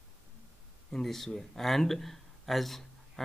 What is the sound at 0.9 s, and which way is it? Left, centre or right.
Speech, centre.